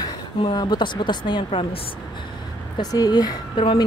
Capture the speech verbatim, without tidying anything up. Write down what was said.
Mga butas-butas na yan, promise. Kasi, pero mami.